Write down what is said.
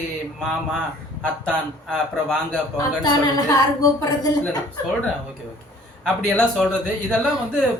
மாமா, அத்தான், அப்புறம் வாங்க போங்கன்னு சொல்றது. யாரும் கூப்பிடுறது. இல்லை, நான் சொல்கிறேன். ஓகே ஓகே, அப்படியெல்லாம் சொல்கிறது இதெல்லாம் வந்து.